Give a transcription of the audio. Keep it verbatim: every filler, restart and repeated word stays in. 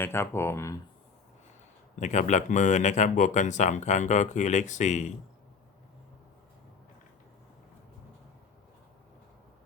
นะครับผม นะครับหลักหมื่นนะครับบวกกันสามครั้งก็คือเลขสี่